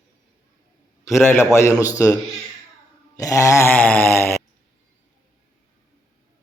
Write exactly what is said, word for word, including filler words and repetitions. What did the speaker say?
फिरायला पाहिजे नुसतं.